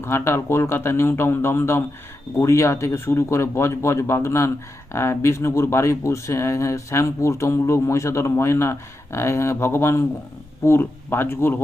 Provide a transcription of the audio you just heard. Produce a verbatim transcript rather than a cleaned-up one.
Ghatal, Kolkata, new town, Dumdum, Garia থেকে শুরু করে বজবজ, বাগনান, বিষ্ণুপুর, বারুইপুর, শ্যামপুর, তমলুক, মহিষাদল, ময়না, ভগবানপুর, বাজকুল।